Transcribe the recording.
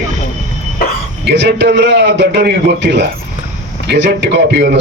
Gazette ಅಂದ್ರ ದಡ್ಡನಿಗೆ ಗೊತ್ತಿಲ್ಲ. Gazette ಕಾಪಿಯನ್ನು.